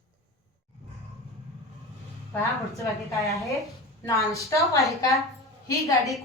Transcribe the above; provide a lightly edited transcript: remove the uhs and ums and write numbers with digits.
पहा, पुढचं वाक्य काय आहे? नॉनस्टॉप आहे का ही गाडी?